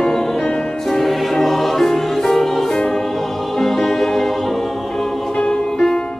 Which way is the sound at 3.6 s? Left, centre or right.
Centre.